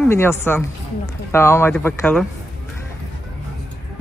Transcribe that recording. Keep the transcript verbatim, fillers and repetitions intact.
Biniyorsun. Tamam, hadi bakalım.